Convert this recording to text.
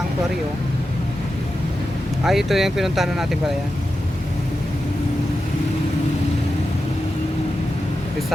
Sanctuary, oh. Ay, ito yung pinuntahan na natin pala yan.